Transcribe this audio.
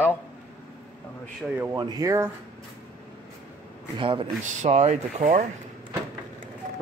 I'm going to show you one here. We have it inside the car.